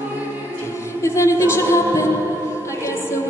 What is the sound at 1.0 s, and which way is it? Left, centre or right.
Speech, left.